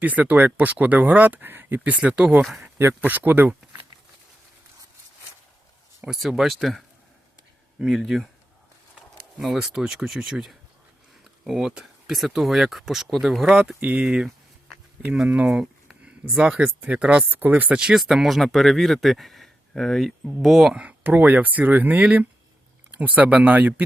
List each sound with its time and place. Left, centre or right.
0.0 s speech: right
2.7 s speech: right
6.1 s speech: centre
9.4 s speech: centre
13.7 s speech: centre
15.4 s speech: centre
20.7 s speech: right